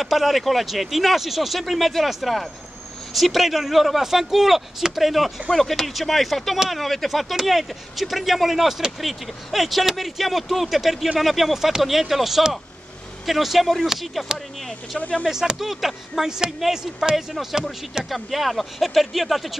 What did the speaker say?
A parlare con la gente. I nostri sono sempre in mezzo alla strada. Si prendono il loro vaffanculo, si prendono quello che dice ma hai fatto male, non avete fatto niente, ci prendiamo le nostre critiche e ce le meritiamo tutte, per Dio, non abbiamo fatto niente, lo so, che non siamo riusciti a fare niente, ce l'abbiamo messa tutta, ma in 6 mesi il paese non siamo riusciti a cambiarlo e per Dio dateci